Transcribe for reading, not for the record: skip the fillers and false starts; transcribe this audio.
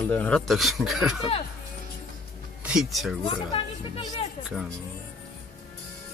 Rattaga siin kõrval. Täitsa kurat, mis ka.